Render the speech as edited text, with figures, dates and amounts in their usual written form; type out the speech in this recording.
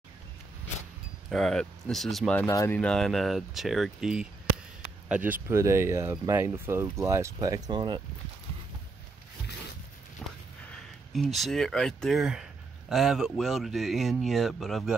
Alright, this is my 99 Cherokee. I just put a Magnaflow glass pack on it. You can see it right there. I haven't welded it in yet, but I've got